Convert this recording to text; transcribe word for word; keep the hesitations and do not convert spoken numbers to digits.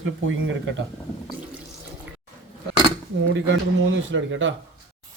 പുഴുങ്ങിയെടുക്കട്ടോ. മൂടിക്കാണ്ട് ഒരു മൂന്ന് വിസിലടിക്കട്ടോ.